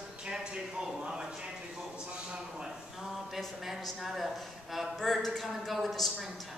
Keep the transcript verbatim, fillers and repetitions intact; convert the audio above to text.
Can't take hold, Mom. I can't take hold. It's not my life. Oh, Biff, a man is not a, a bird to come and go with the springtime.